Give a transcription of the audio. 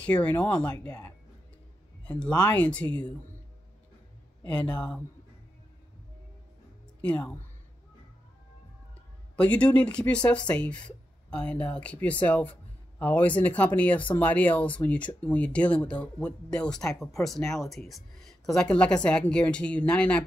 Carrying on like that and lying to you. And, you know, but you do need to keep yourself safe and keep yourself always in the company of somebody else when you're dealing with those type of personalities. Because I can, like I said, I can guarantee you 99.